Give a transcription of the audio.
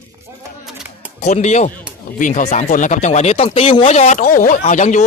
คนเดียววิ่งเข้า3คนแล้วครับจังหวะนี้ต้องตีหัวหยอดโอ้โหเอายังอยู่